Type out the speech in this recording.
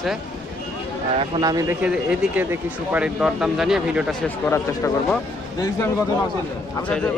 এখন আমি দেখি যে এদিকে দেখি সুপারির দরদাম জানিয়ে ভিডিওটা শেষ করার চেষ্টা করব। আচ্ছা, এই যে।